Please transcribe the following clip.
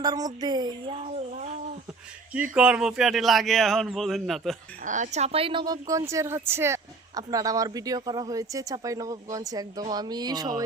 ঠান্ডার মধ্যে ইয়াল্লাহ। কি করবো, পেটে লাগে এখন বোঝেন না তো। চাঁপাই নবাবগঞ্জের হচ্ছে আপনার আমার ভিডিও করা হয়েছে চাঁপাই নবাবগঞ্জে, একদম আমি সবাই।